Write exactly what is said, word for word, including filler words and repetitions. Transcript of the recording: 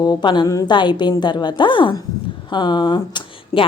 పనంతా అయిపోయిన తర్వాత.